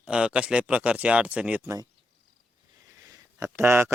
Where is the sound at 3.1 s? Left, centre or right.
Right.